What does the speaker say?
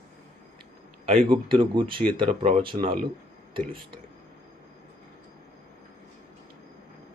ఐగుప్తును గూర్చి ఇతర ప్రవచనాలు తెలుస్తాయి.